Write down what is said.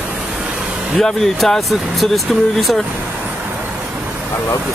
You have any ties to this community, sir? I love this.